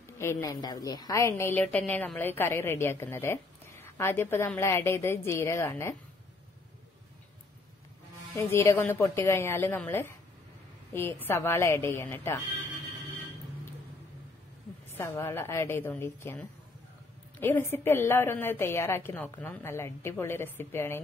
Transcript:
എണ്ണ ഉണ്ടാവില്ലേ, ആ എണ്ണയിലോട്ട് തന്നെ നമ്മൾ കറി റെഡിയാക്കുന്നത്. ആദ്യം ഇപ്പോൾ നമ്മൾ ആഡ് ചെയ്ത് ജീരകമാണ്. ജീരകം ഒന്ന് പൊട്ടി കഴിഞ്ഞാൽ നമ്മൾ ഈ സവാള ആഡ് ചെയ്യണം കേട്ടോ. സവാള ആഡ് ചെയ്തുകൊണ്ടിരിക്കുകയാണ്. ഈ റെസിപ്പി എല്ലാവരും ഒന്ന് തയ്യാറാക്കി നോക്കണം. നല്ല അടിപൊളി റെസിപ്പിയാണ്.